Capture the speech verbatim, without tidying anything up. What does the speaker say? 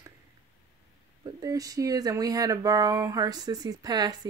But there she is, and we had to borrow her sissy's passy.